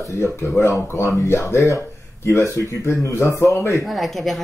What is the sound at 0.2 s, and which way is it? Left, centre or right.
Speech, left.